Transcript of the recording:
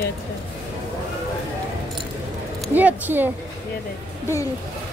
ये अच्छी है। ये देख। डील।